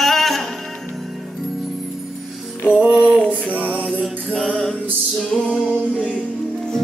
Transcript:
Oh, Father, consume me.